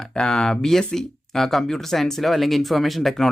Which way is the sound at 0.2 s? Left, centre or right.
Centre.